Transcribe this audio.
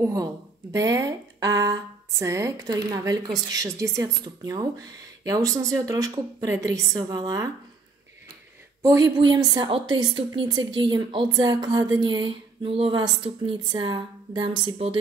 Uhol BAC, ktorý má veľkosť 60 stupňov. Ja už som si ho trošku predrysovala. Pohybujem sa od tej stupnice, kde idem od základne, nulová stupnica, dám si bod.